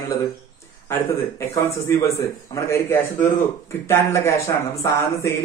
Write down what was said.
അടുത്തത് accounts receivables. നമ്മുടെ കയ്യിൽ ക്യാഷ് തീർന്നു, കിട്ടാനുള്ള ക്യാഷാണ്. നമ്മൾ സാധനം സെയിൽ.